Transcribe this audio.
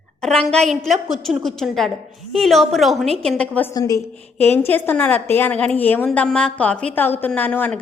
రంగా ఇంట్లో కూర్చుంటాడు. ఈలోపు రోహిణి కిందకు వస్తుంది. ఏం చేస్తున్నారు అత్తయ్య అనగానే, ఏముందమ్మా కాఫీ తాగుతున్నాను అనగా.